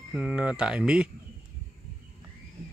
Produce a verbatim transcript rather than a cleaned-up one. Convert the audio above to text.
tại Mỹ.